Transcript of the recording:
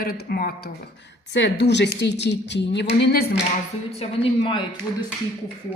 Матових. Це дуже стійкі тіні, вони не змазуються, вони мають водостійку форму.